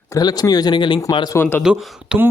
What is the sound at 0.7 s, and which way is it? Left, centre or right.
Speech, left.